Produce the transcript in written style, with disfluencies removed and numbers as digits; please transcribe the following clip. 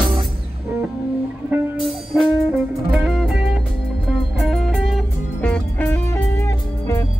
(no speech)